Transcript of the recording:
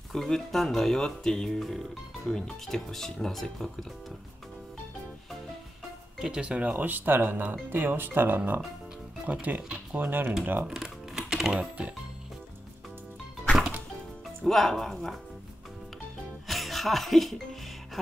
くぐったんだよっていう風に来てほしいな、せっかくだったら。ててそれは押したらな、手押したらな、こうやってこうなるんだ。こうやって。うわうわうわ。はい。